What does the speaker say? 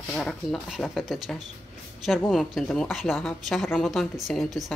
تبارك الله، أحلى فتة دجاج، جربوها ما بتندموا، أحلاها بشهر رمضان. كل سنة وأنتم.